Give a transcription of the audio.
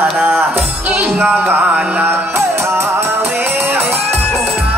Bunga gana.